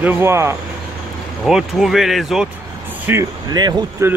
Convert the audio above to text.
Devoir retrouver les autres sur les routes.